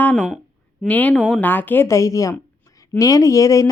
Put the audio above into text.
నేను నాకే ధైర్యం. నేను ఏదైనా.